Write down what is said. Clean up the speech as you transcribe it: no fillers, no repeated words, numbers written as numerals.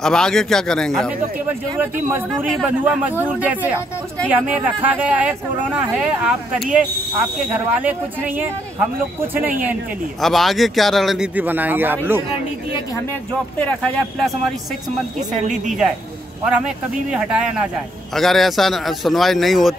अब आगे क्या करेंगे? हमें तो केवल जरूरत थी मजदूरी, बंधुआ मजदूर जैसे कि हमें रखा गया है, कोरोना है, आप करिए, आपके घर वाले कुछ नहीं है, हम लोग कुछ नहीं है इनके लिए। अब आगे क्या रणनीति बनाएंगे आप लोग? रणनीति है कि हमें जॉब पे रखा जाए, प्लस हमारी 6 मंथ की सैलरी दी जाए और हमें कभी भी हटाया ना जाए। अगर ऐसा सुनवाई नहीं होती।